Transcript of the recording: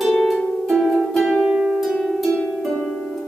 (no speech)